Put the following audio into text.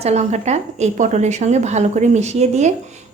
কাঁচা লঙ্কাটা এই পটলের সঙ্গে ভালো করে মিশিয়ে দিয়ে।